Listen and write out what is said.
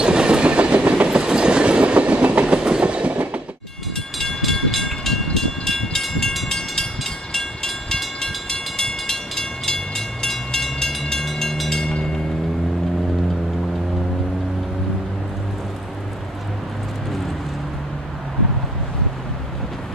(no speech)